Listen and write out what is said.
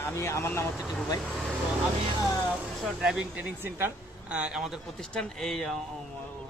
আমার নাম হচ্ছে টিপু ভাই। তো আমি driving training centre আমাদের প্রতিষ্ঠান এই।